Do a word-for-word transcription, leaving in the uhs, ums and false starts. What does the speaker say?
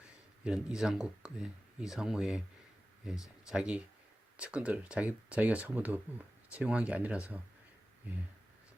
이런 이상국, 예, 이상호의 예, 자기 측근들, 자기 자기가 처음부터 채용한 게 아니라서 예.